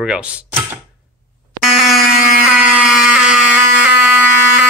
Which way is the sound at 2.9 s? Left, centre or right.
Centre.